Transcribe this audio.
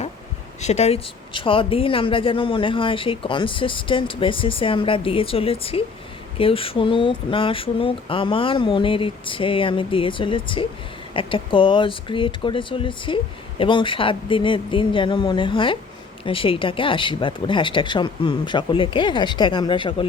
সেটা ওই 6 দিন আমরা যেন মনে হয় সেই কনসিস্টেন্ট বেসিসে আমরা দিয়ে চলেছি। কেউ শুনুক না শুনুক, আমার মনের ইচ্ছে আমি দিয়ে চলেছি, একটা কজ ক্রিয়েট করে চলেছি এবং 7 দিনের দিন যেন মনে হয় সেইটাকে আশীর্বাদ করে হ্যাশট্যাগ সকলেকে, হ্যাশট্যাগ আমরা সকলে।